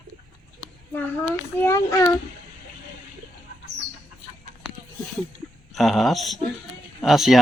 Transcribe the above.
Nahas yan ah. Ahas? Ahas yan.